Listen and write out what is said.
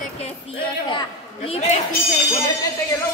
Que sí, o sea, Lipe sí se.